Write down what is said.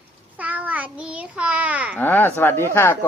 สวัสดีค่ะ สวัสดีค่ะ